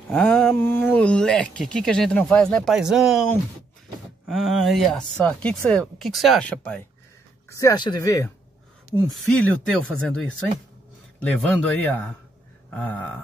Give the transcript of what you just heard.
Ah, moleque, o que que a gente não faz, né, paizão? Olha só, o que que você acha, pai? O que você acha de ver um filho teu fazendo isso, hein? Levando aí a